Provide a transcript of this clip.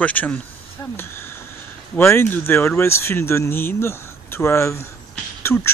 Question. Tell me. Why do they always feel the need to have two